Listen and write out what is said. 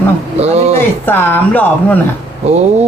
เนาะ อันนี้ได้สามรอบนู่นน่ะ โอ้